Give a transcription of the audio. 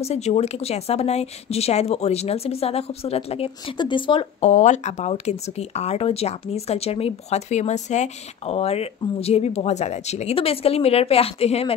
उसे जोड़ के कुछ ऐसा बनाएं जो शायद वो ओरिजिनल से भी ज़्यादा खूबसूरत लगे। तो this was all about kintsugi art, और जापानीज़ कल्चर में बहुत फेमस है और मुझे भी बहुत ज़्यादा अच्छी लगी। तो बेसिकली मिरर पे आते हैं।